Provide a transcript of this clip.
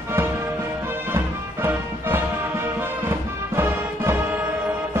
(no speech)